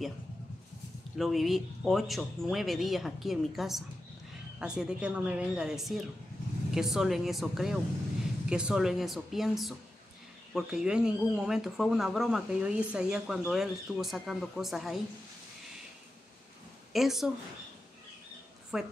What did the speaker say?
Lo viví 8, 9 días aquí en mi casa. Así es de que no me venga a decir que solo en eso creo, que solo en eso pienso. Porque yo en ningún momento, fue una broma que yo hice ayer cuando él estuvo sacando cosas ahí. Eso fue.